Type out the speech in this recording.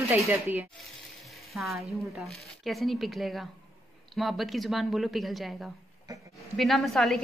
उल्टाई जाती है। हाँ यूँ उल्टा कैसे नहीं पिघलेगा, मोहब्बत की ज़ुबान बोलो पिघल जाएगा। बिना मसाले के।